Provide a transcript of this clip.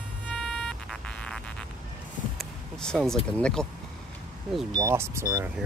Sounds like a nickel. There's wasps around here.